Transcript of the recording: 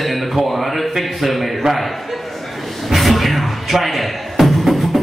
In the corner. I don't think so, mate. Right. Fucking hell. Try again.